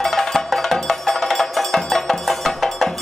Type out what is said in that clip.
(no speech)